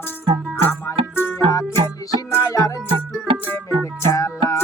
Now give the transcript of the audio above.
আমায় নিয়া খেলিস না আর নিঠুর প্রেমের খেলা।